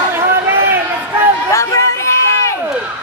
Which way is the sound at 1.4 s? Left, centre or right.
Left.